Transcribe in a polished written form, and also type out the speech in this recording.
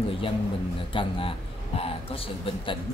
Người dân mình cần có sự bình tĩnh.